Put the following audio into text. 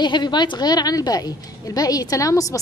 Heavy bite غير عن الباقي، الباقي تلامس.